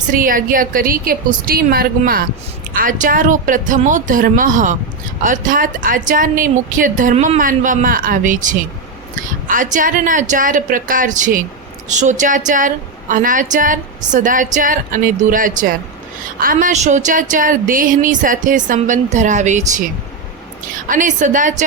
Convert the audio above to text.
શ્રી આજ્ઞા કરી કે પુષ્ટિ માર્ગમાં આચારો પ્રથમો ધર્મ, અર્થાત આચારને મુખ્ય ધર્મ માનવામાં આવે છે. આચારના ચાર પ્રકાર છે: શૌચાચાર, અનાચાર, સદાચાર અને દુરાચાર. આમાં શૌચાચાર દેહની સાથે સંબંધ ધરાવે છે અને સદાચાર.